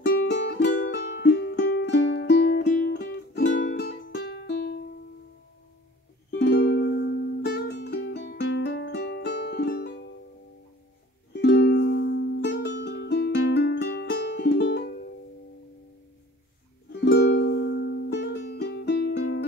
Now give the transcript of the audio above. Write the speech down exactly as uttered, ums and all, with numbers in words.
(no speech)